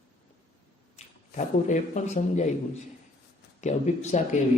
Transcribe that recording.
ઠાકુરે એ પણ સમજાવ્યું છે કે અભિપ્સા કેવી.